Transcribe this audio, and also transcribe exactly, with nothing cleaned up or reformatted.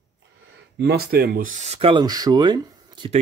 Nós temos Kalanchoe, que tem